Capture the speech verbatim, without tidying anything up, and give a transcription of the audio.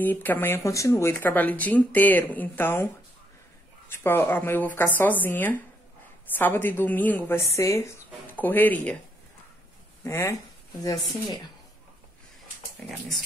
Porque amanhã continua, ele trabalha o dia inteiro, então, tipo, amanhã eu vou ficar sozinha. Sábado e domingo vai ser correria, né? Mas é assim mesmo. Vou pegar minhas